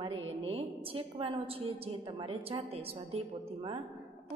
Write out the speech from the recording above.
તમારે એને છેકવાનો છે, જે તમારે જાતે સ્વાધ્યાય પોથીમાં.